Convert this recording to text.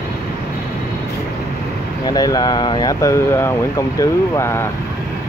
Ngay đây là ngã tư Nguyễn Công Trứ và